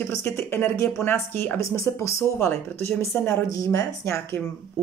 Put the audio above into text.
Prostě ty energie po nás chtějí, aby jsme se posouvali, protože my se narodíme s nějakým